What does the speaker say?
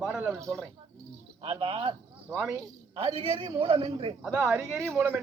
பாடல் அப்படி சொல்றேன். ஆழ்வார் சுவாமி, அரிகரி மூலம் என்று. அதான் அரிகரி மூலம்.